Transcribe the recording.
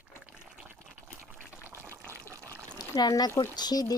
রান্না করছি।